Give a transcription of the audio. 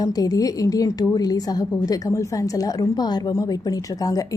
தேதி Indian 2 release ஆக போகுது. கமல் ஃபேன்ஸ் எல்லாம் ரொம்ப ஆர்வமாக வெயிட் பண்ணிட்டு இருக்காங்க.